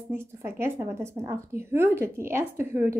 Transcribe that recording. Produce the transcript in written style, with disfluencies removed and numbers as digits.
Nicht zu vergessen, aber dass man auch die Hürde, die erste Hürde.